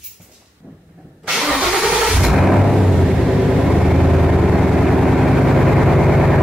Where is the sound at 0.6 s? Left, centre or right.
Right.